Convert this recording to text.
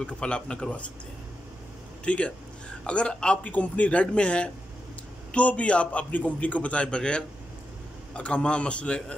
कफ़ाला अपना करवा सकते हैं। ठीक है, अगर आपकी कंपनी रेड में है तो भी आप अपनी कंपनी को बताए बगैर अकामा मसले।